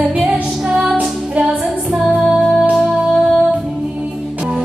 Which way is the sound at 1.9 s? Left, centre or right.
Centre.